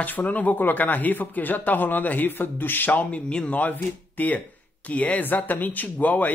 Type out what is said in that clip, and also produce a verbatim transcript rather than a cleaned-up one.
Smartphone eu não vou colocar na rifa porque já está rolando a rifa do Xiaomi Mi nove T, que é exatamente igual a